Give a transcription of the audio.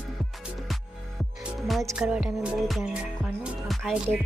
Merge કરવા ટાઈમે બહુ ધ્યાન રાખવાનું. ખાલી.